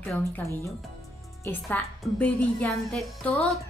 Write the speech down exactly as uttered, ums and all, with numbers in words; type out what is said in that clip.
Quedó mi cabello. Está brillante, todo.